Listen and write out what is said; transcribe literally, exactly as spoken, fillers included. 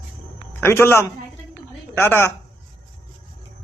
আমি চললাম, টাটা।